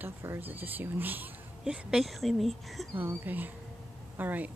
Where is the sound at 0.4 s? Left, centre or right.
Right.